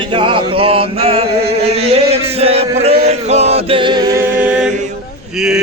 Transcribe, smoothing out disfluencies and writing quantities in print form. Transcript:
Я до неї все приходив. І